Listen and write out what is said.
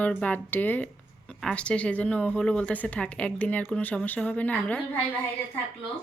ওর birthday আসছে, সেজন্য ও হলো বলতেছে থাক, একদিনে আর কোনো সমস্যা হবে না, আমরা ভাই বাইরে থাকলো।